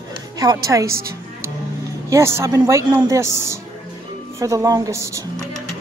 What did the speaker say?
How it tastes. Yes, I've been waiting on this for the longest.